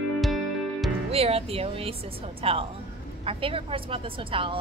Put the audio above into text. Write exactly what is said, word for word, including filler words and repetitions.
We are at the Oasis Hotel. Our favorite parts about this hotel